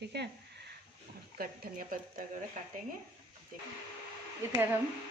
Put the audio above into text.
ठीक है। और धनिया पत्ता वगैरह काटेंगे। देखिए इधर हम।